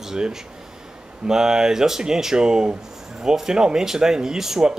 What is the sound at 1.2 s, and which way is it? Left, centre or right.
Speech, centre.